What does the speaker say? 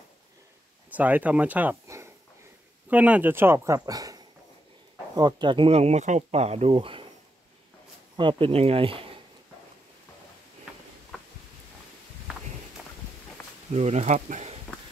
สายธรรมชาติ ก็น่าจะชอบครับ ออกจากเมืองมาเข้าป่าดู ว่าเป็นยังไง ดูนะครับ